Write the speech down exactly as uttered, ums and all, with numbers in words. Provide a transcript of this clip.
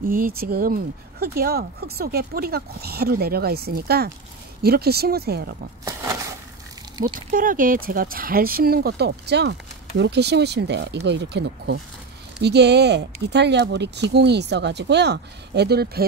이 지금 흙이요, 흙 속에 뿌리가 그대로 내려가 있으니까 이렇게 심으세요, 여러분. 뭐 특별하게 제가 잘 심는 것도 없죠. 이렇게 심으시면 돼요. 이거 이렇게 놓고, 이게 이탈리아 보리 기공이 있어 가지고요, 애들 배